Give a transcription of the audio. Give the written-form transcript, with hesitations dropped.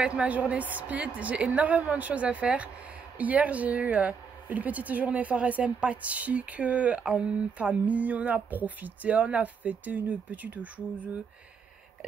Va être ma journée speed, j'ai énormément de choses à faire. Hier, j'ai eu une petite journée fort sympathique en famille, on a profité, on a fêté une petite chose.